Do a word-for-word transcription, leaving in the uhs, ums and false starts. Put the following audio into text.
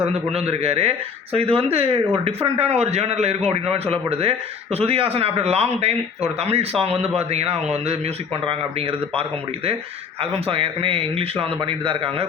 வந்து கொண்டு வந்திருக்காரு. ஸோ இது வந்து ஒரு டிஃப்ரெண்ட்டான ஒரு ஜேர்னரில் இருக்கும் அப்படின்ற மாதிரி சொல்லப்படுது. So Shruti Haasan after long time ஒரு தமிழ் சாங் வந்து பார்த்தீங்கன்னா அவங்க வந்து மியூசிக் பண்ணுறாங்க அப்படிங்கிறது பார்க்க முடியுது. ஆல்பம் சாங் ஏற்கனவே இங்கிலீஷில் வந்து பண்ணிட்டு தான் இருக்காங்க.